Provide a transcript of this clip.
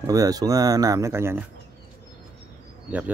Bây giờ xuống làm nhé cả nhà nhé. Đẹp chưa?